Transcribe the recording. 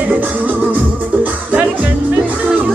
धड़कन में।